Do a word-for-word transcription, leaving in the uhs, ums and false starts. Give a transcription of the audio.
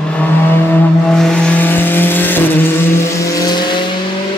(no speech)